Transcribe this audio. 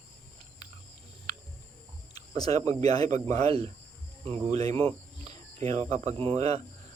Masarap magbiyahe pag mahal ang gulay mo. Pero kapag mura,